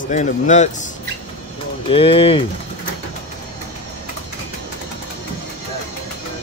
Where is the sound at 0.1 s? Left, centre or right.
Left.